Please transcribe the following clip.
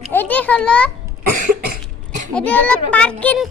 এটি হলো পার্কিং।